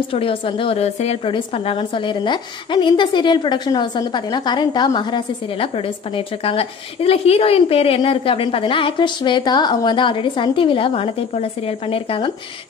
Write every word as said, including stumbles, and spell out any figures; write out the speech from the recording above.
Studios வந்து ஒரு serial produce பண்ணுறாங்கன்னு சொல்லியிருந்தேன். அண்ட் இந்த serial production house வந்து பார்த்தீங்கன்னா கரண்ட்டாக மகராசி சீரியலாக ப்ரொடியூஸ் பண்ணிட்டு இருக்காங்க. இதில் ஹீரோயின் பேர் என்ன இருக்குது அப்படின்னு பார்த்தீங்கன்னா ஆக்ட்ரஸ் ஸ்வேதா. அவங்க வந்து ஆல்ரெடி சன் டிவியில் வானத்தை போல சீரியல் பண்ணியிருக்காங்க.